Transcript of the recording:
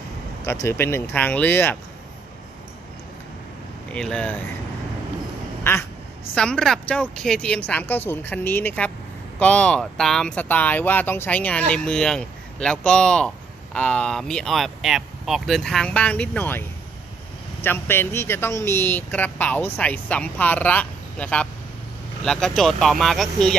ก็ถือเป็นหนึ่งทางเลือก นี่เลย อ่ะสำหรับเจ้า KTM 390 คันนี้นะครับ ก็ตามสไตล์ว่าต้องใช้งานในเมือง แล้วก็ มีแอบออกเดินทางบ้างนิดหน่อย จำเป็นที่จะต้องมีกระเป๋าใส่สัมภาระนะครับ แล้วก็โจทย์ต่อมาก็คือ